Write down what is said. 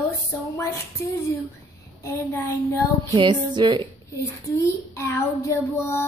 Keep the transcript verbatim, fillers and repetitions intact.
So much to do, and I know history, history, algebra.